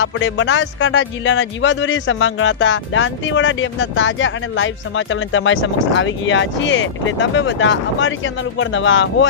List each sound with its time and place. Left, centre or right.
0.0 s speech: left